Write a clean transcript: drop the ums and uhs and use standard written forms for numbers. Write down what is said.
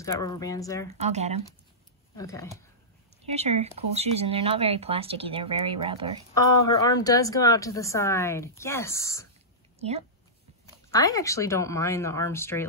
Got rubber bands there. I'll get them. Okay. Here's her cool shoes, and they're not very plasticky. They're very rubber. Oh, her arm does go out to the side. Yes. Yep. I actually don't mind the arm straight.